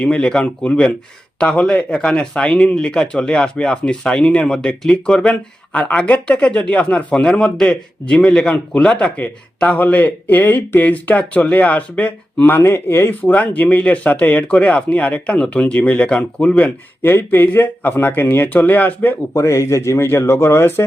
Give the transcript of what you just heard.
Gmail account খুলবেন, তাহলে এখানে সাইন ইন লেখা চলে আসবে। আপনি সাইন ইনের মধ্যে ক্লিক করবেন। আর আগের থেকে যদি আপনার ফোনের মধ্যে জিমেইল অ্যাকাউন্ট খোলা থাকে, তাহলে এই পেজটা চলে আসবে। মানে এই পুরান জিমেইলের সাথে অ্যাড করে আপনি আরেকটা নতুন জিমেইল অ্যাকাউন্ট খুলবেন। এই পেজে আপনাকে নিয়ে চলে আসবে। উপরে এই যে জিমেইলের লোগো রয়েছে।